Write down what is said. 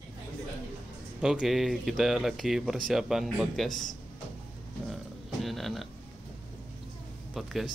Oke, kita lagi persiapan podcast. Nah, ini anak-anak podcast.